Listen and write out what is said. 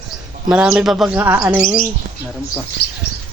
Marami pa pag aanayin. Meron pa.